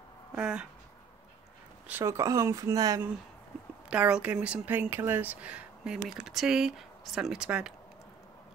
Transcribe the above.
So I got home from them. Daryl gave me some painkillers, made me a cup of tea, sent me to bed.